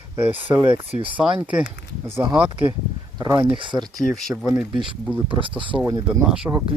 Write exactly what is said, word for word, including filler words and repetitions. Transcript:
Селекцію саньки, загадки ранніх сортів, щоб вони більш були пристосовані до нашого клімату.